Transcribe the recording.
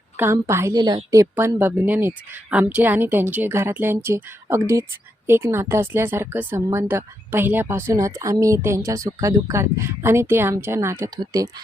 काम पाहिलेलं ते पण बबन्यानेच. आमचे आणि त्यांचे घरातल्यांचे अगदीच एक नातं असल्यासारखं संबंध. पहिल्यापासूनच आम्ही त्यांच्या सुखादुःखात आणि ते आमच्या नात्यात होते.